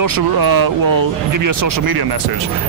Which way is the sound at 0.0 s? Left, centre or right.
Right.